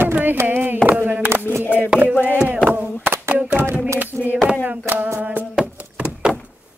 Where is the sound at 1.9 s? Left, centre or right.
Centre.